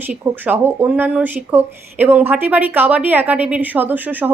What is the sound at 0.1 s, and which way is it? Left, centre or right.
Speech, centre.